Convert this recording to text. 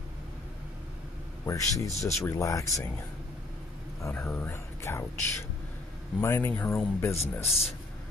Where she's just relaxing on her couch, minding her own business.